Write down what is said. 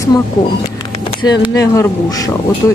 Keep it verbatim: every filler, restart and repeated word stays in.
Смаком. Це не горбуша. Ото.